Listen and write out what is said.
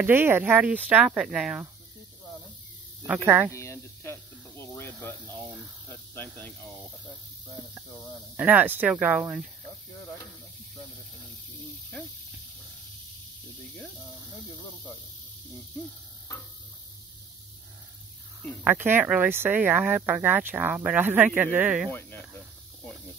I did. How do you stop it now? Just keep it running. Just Okay. Again, just touch the little red button on, touch the same thing off. I think she's saying it's still running. No, it's still going. That's good. I can trim it if we need to. Okay. Should be good. Maybe a little tighter. Mm-hmm. I can't really see. I hope I got y'all, but I think I do. Pointing this.